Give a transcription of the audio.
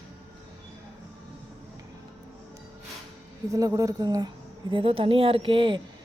இதில் கூட இருக்குங்க. இது ஏதோ தனியாக இருக்கே.